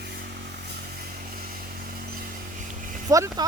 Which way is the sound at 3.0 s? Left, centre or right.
Centre.